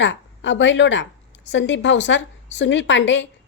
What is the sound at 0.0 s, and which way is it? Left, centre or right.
A woman's voice, left.